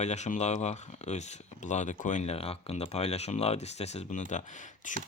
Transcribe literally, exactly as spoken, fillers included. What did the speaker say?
Paylaşımlar var. Öz bunlar da coinlər haqqında paylaşımlardır. İstəsəz bunu da düşüb.